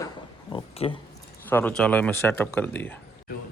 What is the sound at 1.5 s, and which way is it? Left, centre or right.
Speech, centre.